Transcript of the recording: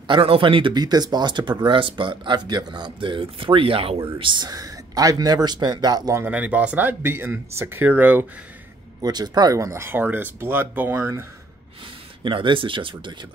I don't know if I need to beat this boss to progress, but I've given up, dude. 3 hours. I've never spent that long on any boss, and I've beaten Sekiro, which is probably one of the hardest, Bloodborne. You know, this is just ridiculous.